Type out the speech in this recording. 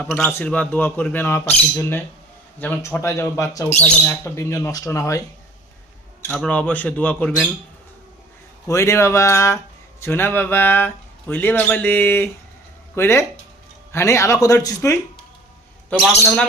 আপনারা আশীর্বাদ দোয়া করবেন আমার পাখির জন্যে, যেমন ছটায় যেমন বাচ্চা উঠায়, যেমন একটা ডিম যেন নষ্ট না হয়। আপনারা অবশ্যই দোয়া করবেন। কই রে বাবা, সোনা বাবা, কইলে বাবা লে, কই রে? হ্যাঁ, আবার কোথায় উঠছিস তুই? তো মা বললাম না।